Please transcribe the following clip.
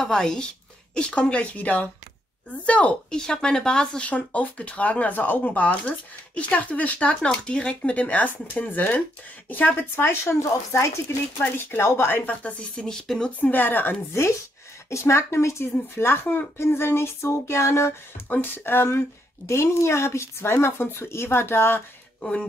Weich. Ich komme gleich wieder. So, ich habe meine Basis schon aufgetragen, also Augenbasis. Ich dachte, wir starten auch direkt mit dem ersten Pinsel. Ich habe zwei schon so auf Seite gelegt, weil ich glaube einfach, dass ich sie nicht benutzen werde an sich. Ich mag nämlich diesen flachen Pinsel nicht so gerne. Und den hier habe ich zweimal von Zoeva da. Und